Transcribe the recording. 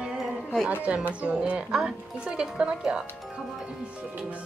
はい。あっちゃいますよね。あ、急いで拭かなきゃ。かわいいし。